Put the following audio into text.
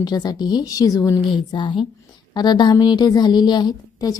मिनिटासाठी हे शिजवून घ्यायचं आहे. आता 10 मिनिटे झालेली आहेत.